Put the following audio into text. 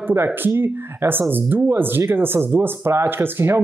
Por aqui essas duas dicas, essas duas práticas que realmente